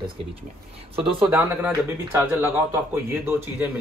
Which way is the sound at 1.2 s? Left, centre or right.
Centre.